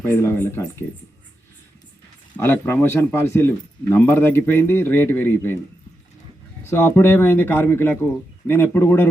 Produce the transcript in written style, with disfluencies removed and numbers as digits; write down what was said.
35 వేల కాడికి వాళ్ళకి ప్రమోషన్ పాలసీలు నంబర్ తగ్గిపోయింది, రేటు పెరిగిపోయింది. సో అప్పుడు ఏమైంది కార్మికులకు, నేను ఎప్పుడు కూడా.